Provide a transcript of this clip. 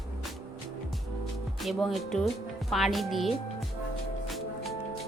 এবং একটু পানি দিয়ে।